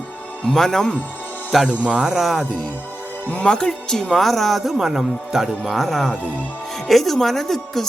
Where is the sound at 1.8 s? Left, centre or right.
Centre.